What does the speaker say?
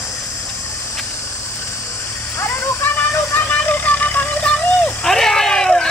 अरे रुका ना, रुका ना, रुका ना, मंगू। अरे।